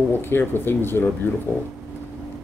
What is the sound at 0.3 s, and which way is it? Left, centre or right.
Speech, left.